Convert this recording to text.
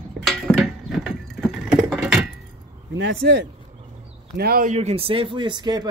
And that's it. Now you can safely escape.